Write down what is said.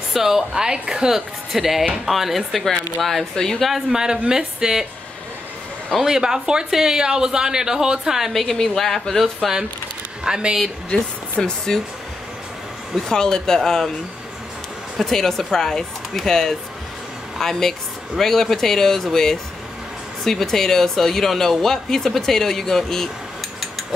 So I cooked today on Instagram Live, so you guys might have missed it. Only about 14 of y'all was on there the whole time making me laugh, but it was fun. I made just some soup. We call it the potato surprise because I mixed regular potatoes with sweet potatoes, so you don't know what piece of potato you're gonna eat.